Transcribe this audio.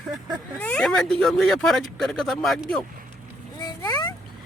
Hemen de yomya paracıkları kazanmaya gidiyorum. Neden?